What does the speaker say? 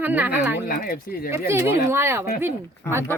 หันหน้าหันหลัง หมุนหลัง FC จะ FC วิ่นหัวแล้วแบบวิ่น อ้าว